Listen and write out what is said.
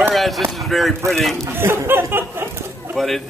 Whereas this is very pretty, but it